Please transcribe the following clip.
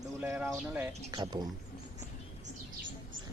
ดูแลเรานั่นแหละ ครับผม